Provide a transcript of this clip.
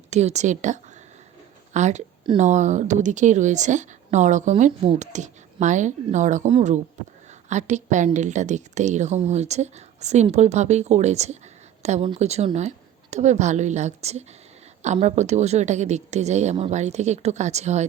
হচ্ছে এটা। আর দুদিকেই রয়েছে ন রকমের মূর্তি, মায়ের ন রকম রূপ। আর ঠিক প্যান্ডেলটা দেখতে এরকম হয়েছে, সিম্পলভাবেই করেছে, তেমন কিছু নয়, তবে ভালোই লাগছে। আমরা প্রতি বছর এটাকে দেখতে যাই, আমার বাড়ি থেকে একটু কাছে হয়।